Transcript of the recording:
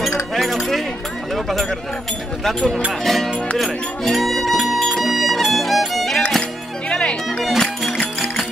Venga, así, hacemos pasar carretera. Mientras tanto, normal. Tírale. Tírale, tírale.